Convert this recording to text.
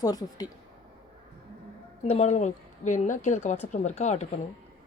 450. இந்த மாடல் உங்களுக்கு வேணும்னா கீழே இருக்க வாட்ஸ்அப் நம்பருக்கு ஆர்டர் பண்ணுங்கள்.